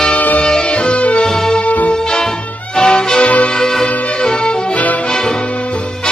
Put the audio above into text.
(no speech)